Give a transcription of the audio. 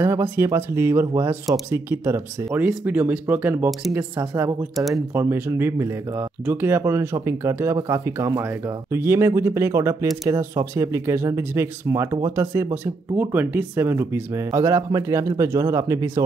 हमारे पास ये parcel deliver हुआ है शॉप्सी की तरफ से और इस वीडियो में इस प्रोडक्ट के अनबॉक्सिंग के साथ साथ आपको कुछ तगड़ा इन्फॉर्मेशन भी मिलेगा जो कि अगर आप ऑनलाइन शॉपिंग करते हो तो आपका काफी काम आएगा। तो ये मैं कुछ दिन पहले एक ऑर्डर प्लेस किया था शॉप्सी एप्लीकेशन पे, जिसमें एक स्मार्ट वॉच था सिर्फ और सिर्फ 227 रुपीज में। अगर आप हमारे टेलीग्राम चैनल पर ज्वाइन हो तो आपने भी इसे